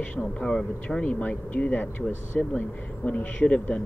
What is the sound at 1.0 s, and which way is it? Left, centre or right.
Speech, left.